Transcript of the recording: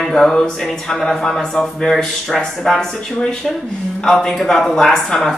Goes anytime that I find myself very stressed about a situation. I'll think about the last time I